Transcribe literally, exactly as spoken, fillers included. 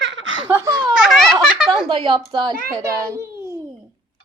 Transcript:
Alttan da yaptı Alperen.